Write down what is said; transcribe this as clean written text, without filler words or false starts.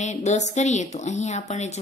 10 કરીએ તો અહીં આપણને.